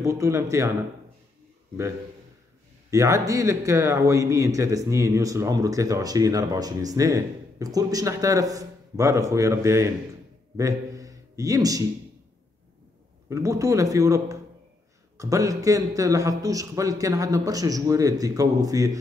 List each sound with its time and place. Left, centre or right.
0.0 s a man's voice: centre
2.9 s a man's voice: centre
10.6 s a sound: centre
13.3 s a man's voice: centre